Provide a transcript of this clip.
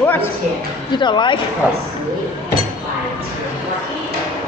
What? You don't like?